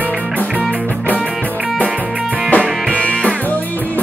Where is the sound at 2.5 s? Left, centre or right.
Left.